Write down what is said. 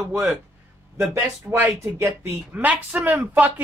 Work. The best way to get the maximum fucking